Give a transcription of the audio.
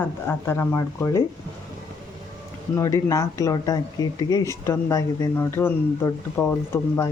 ಆ ಥರ ಮಾಡ್ಕೊಳ್ಳಿ. ನೋಡಿ, 4 ಲೋಟ ಅಕ್ಕಿ ಹಿಟ್ಟಿಗೆ ಇಷ್ಟೊಂದಾಗಿದೆ ನೋಡಿರಿ, ಒಂದು ದೊಡ್ಡ ಬೌಲ್ ತುಂಬ.